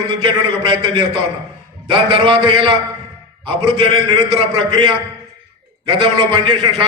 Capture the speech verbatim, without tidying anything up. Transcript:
ఉంచేటువంటి ఒక ప్రయత్నం చేస్తా ఉన్నా. దాని తర్వాత ఎలా అభివృద్ధి అనేది నిరంతర ప్రక్రియ. గతంలో పనిచేసిన.